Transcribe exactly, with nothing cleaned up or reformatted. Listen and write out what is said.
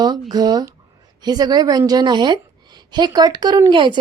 घ हे सगळे व्यंजन आहेत. हे कट करून घ्यायचे.